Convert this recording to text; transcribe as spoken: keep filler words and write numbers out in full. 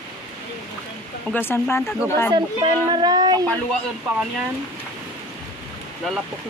Hugasan pa ang tagupan. Hugasan pan, maray. Papaluaan pa kanyan. Lalapok.